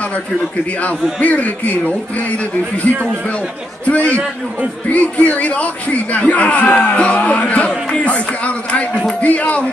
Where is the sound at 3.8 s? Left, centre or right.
Left.